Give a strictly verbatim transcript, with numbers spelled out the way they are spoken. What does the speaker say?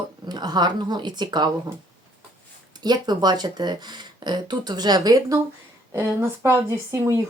Гарного і цікавого. Як ви бачите, тут вже видно, насправді всі мої